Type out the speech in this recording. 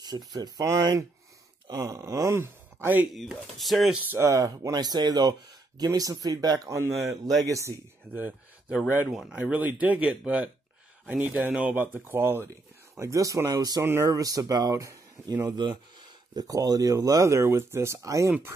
Should fit fine. I serious when I say though, give me some feedback on the Legasee, the red one. I really dig it, but I need to know about the quality. Like this one, I was so nervous about, you know, the quality of leather with this. I am